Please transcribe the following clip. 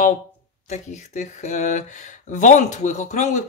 Takich tych wątłych, okrągłych.